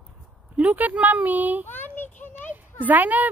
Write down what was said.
Look at mommy. Mommy, can I? Zainab.